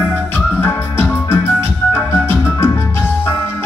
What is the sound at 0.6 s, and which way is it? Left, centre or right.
Music, left.